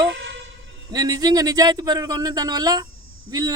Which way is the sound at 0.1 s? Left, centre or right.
Right.